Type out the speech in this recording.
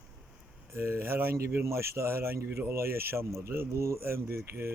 Herhangi bir maçta herhangi bir olay yaşanmadı. Bu en büyük